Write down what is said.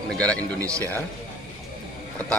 Negara Indonesia.